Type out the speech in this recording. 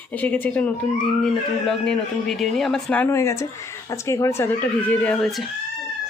এসে গেছে একটা নতুন দিন নিয়ে, নতুন ব্লগ নিয়ে, নতুন ভিডিও নিয়ে। আমার স্নান হয়ে গেছে, আজকে এই ঘরে চাদরটা ভিজিয়ে দেওয়া হয়েছে।